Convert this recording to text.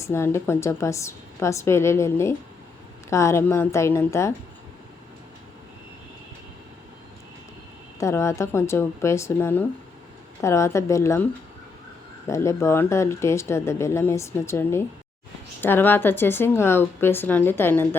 అండి. కొంచెం పసుపు వేయలేండి, కారం మనం తగినంత. తర్వాత కొంచెం ఉప్పు వేస్తున్నాను. తర్వాత బెల్లం, భలే బాగుంటుందండి టేస్ట్. అది బెల్లం వేస్తున్నా చూడండి. తర్వాత వచ్చేసి ఇంకా ఉప్పు వేస్తున్నాండి తగినంత.